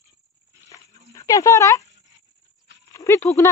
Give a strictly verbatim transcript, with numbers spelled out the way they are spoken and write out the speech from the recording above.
कैसा हो रहा है? फिर थूकना।